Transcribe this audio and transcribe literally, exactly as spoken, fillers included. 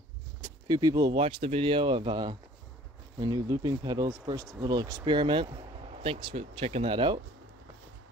A few people have watched the video of uh, my new looping pedals, first little experiment. Thanks for checking that out.